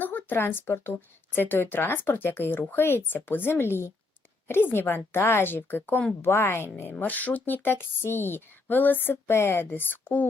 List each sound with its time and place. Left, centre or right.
0.0 s a woman's voice: left